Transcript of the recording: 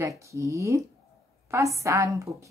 Aqui, passar um pouquinho.